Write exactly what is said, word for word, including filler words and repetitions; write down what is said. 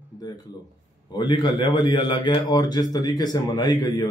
देख लो, होली का लेवल ही अलग है और जिस तरीके से मनाई गई है।